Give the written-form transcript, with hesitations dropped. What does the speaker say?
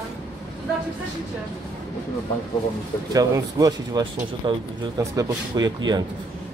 To znaczy w zeszycie. Musimy Państwową Inspekcję Chciałbym zgłosić właśnie, że ten sklep oszukuje klientów.